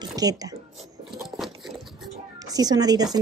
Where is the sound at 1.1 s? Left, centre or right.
Centre.